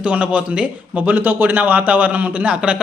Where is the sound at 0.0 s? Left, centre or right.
Right.